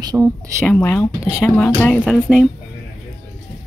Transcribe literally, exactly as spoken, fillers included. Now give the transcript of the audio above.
The ShamWow? The ShamWow guy? Is that his name?